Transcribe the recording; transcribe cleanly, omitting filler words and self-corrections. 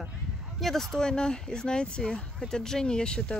Недостойно. И знаете, хотя Дженни, я считаю,